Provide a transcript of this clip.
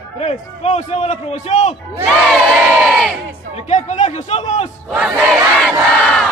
Tres. ¿Cómo se llama la promoción? ¡Leyes! ¿De qué colegio somos? ¡José!